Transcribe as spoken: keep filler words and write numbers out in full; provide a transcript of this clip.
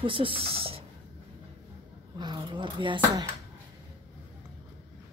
Khusus. Wow, luar biasa.